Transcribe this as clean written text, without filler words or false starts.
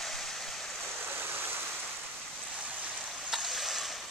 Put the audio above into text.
(no speech)